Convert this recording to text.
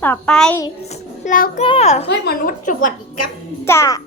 ต่อไปเราก็ เฮ้ยมนุษย์สวัสดีครับ จะ